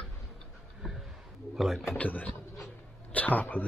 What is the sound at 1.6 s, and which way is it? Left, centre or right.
Speech, centre.